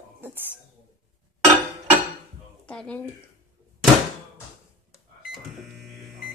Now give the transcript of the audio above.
Let's that in.